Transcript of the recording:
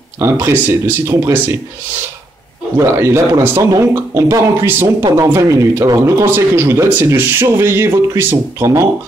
hein, pressé, de citron pressé. Voilà, et là pour l'instant, donc, on part en cuisson pendant 20 minutes. Alors le conseil que je vous donne, c'est de surveiller votre cuisson. Autrement,